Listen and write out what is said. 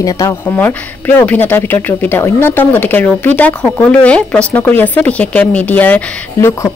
অভিনেতা, অসমৰ প্ৰিয় অভিনেতাৰ ভিতৰত ৰবিদা অন্যতম। গতিকে ৰবিদাক সকলোৱে প্ৰশ্ন কৰি আছে, বিশেষকৈ মিডিয়াৰ লোকসকল।